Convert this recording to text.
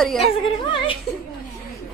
ऐसे करो।